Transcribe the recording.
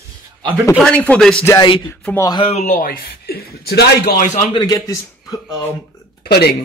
I've been planning for this day for my whole life. Today, guys, I'm gonna get this pudding.